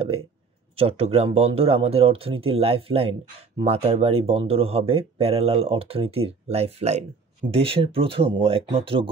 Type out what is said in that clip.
চট্টগ্রাম বন্দর আমাদের অর্থনীতির লাইফলাইন, মাতারবাড়ি বন্দরও হবে প্যারালাল অর্থনীতির লাইফলাইন। দেশের প্রথম ও একমাত্র।